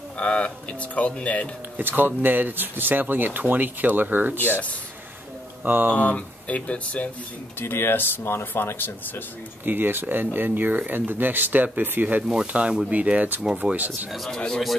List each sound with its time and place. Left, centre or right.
0.2 s speech: centre
1.8 s speech: right
4.4 s speech: left
5.7 s speech: right
5.9 s speech: left
7.6 s speech: left
9.7 s speech: right
12.2 s speech: centre
14.1 s speech: centre